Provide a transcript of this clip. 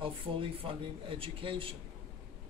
Of fully funded education.